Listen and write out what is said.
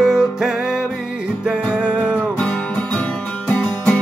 てみて。